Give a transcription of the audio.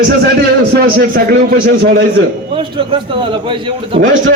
कशासाठी सुहास शेठ साखळी उपोषण सोडायचं? वस्त्र झाला पाहिजे एवढं. वस्त्र.